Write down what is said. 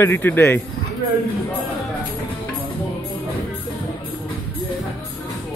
Ready today.